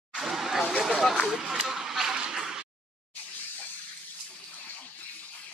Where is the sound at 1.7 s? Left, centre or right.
Centre.